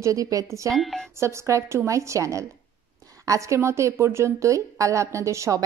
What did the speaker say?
যদি পেতে চান, subscribe to my channel. আজকের মতো এ পর্যন্তই। আল্লাহ আপনাদের সবাই।